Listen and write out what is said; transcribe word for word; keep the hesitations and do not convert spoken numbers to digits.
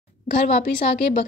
घर वापस आके।